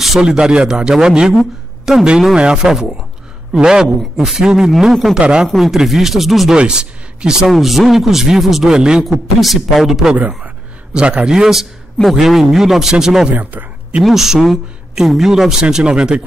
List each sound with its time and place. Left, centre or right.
0.2 s speech: centre
2.0 s speech: centre
4.0 s speech: centre
4.4 s speech: centre
5.2 s speech: centre
5.5 s speech: centre
6.5 s speech: centre
7.4 s speech: centre
9.0 s speech: centre
10.4 s a sound: right
11.2 s speech: centre
13.3 s speech: right
14.0 s speech: centre
15.6 s speech: centre